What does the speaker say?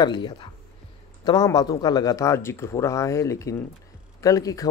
कर लिया था। तमाम बातों का लगातार जिक्र हो रहा है, लेकिन कल की खबर।